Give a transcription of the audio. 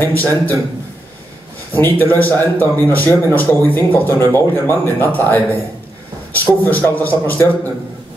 Heimsendum. Hnýtir lausa enda á mína sjömína skó í Þingholtunum, ól hér manninn alla ævi. Skúffuskáld að safna stjörnum.